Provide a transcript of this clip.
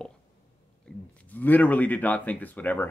Literally did not think this would ever